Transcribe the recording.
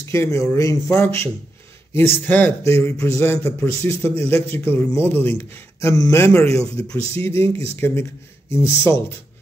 Ischemia or reinfarction. Instead, they represent a persistent electrical remodeling, a memory of the preceding ischemic insult.